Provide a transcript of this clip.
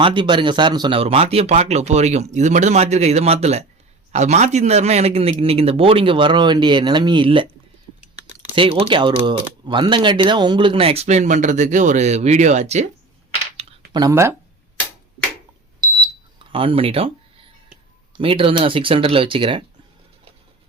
மாற்றி பாருங்க சார்னு சொன்னேன். அவர் மாற்றியே பார்க்கல இப்போ வரைக்கும். இது மட்டும் தான் மாற்றிருக்க, இதை மாற்றலை. அது மாற்றிருந்தாருன்னா எனக்கு இன்னைக்கு இந்த போர்டு இங்கே வர வேண்டிய நிலைமையே இல்லை. சரி, ஓகே, அவர் வந்தங்காட்டி தான் உங்களுக்கு நான் எக்ஸ்பிளைன் பண்ணுறதுக்கு ஒரு வீடியோ ஆச்சு. இப்போ நம்ம ஆன் பண்ணிட்டோம். மீட்டர் வந்து நான் 600 வச்சுக்கிறேன்.